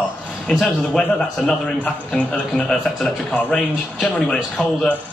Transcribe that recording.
In terms of the weather, that's another impact that can affect electric car range. Generally, when it's colder,